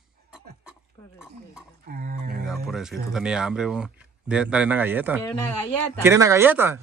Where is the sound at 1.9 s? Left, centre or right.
Right.